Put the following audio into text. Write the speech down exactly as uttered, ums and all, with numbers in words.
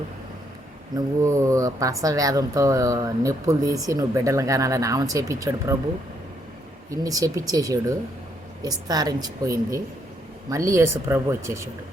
నువ్వు ప్రసవ వేదంతో నొప్పులు తీసి నువ్వు బిడ్డలు కనాలని ఆమె చేపించాడు ప్రభు. ఇన్ని చేపించేసాడు, విస్తారించిపోయింది. మళ్ళీ యేసు ప్రభు వచ్చేసాడు.